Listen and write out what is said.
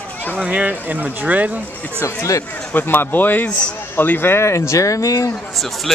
Chilling here in Madrid. It's a flip. With my boys, Oliver and Jeremy. It's a flip.